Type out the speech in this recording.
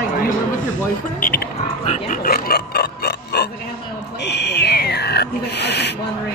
Do you live with your boyfriend? Yeah. I was like, I have my own place. He's like, I was just wondering.